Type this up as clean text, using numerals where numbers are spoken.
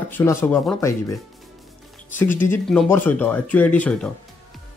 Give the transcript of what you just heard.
ସୁନା ସବୁ ଆପଣ ପାଇଯିବେ 6 ଡିଜିଟ୍ ନମ୍ବର ସହିତ, HUID ସହିତ।